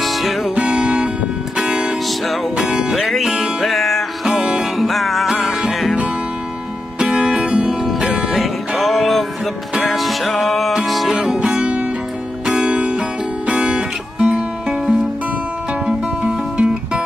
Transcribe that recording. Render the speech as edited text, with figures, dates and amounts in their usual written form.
You. So baby, hold my hand. Give me all of the precious you.